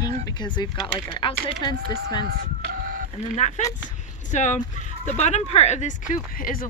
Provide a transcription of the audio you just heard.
Because we've got like our outside fence, this fence, and then that fence. So the bottom part of this coop is a